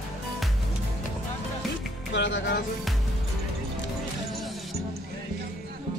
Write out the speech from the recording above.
Para atacar.